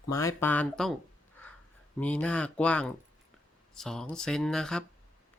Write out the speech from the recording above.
ไม้ปานต้อง มีหน้ากว้าง 2 เซนนะครับ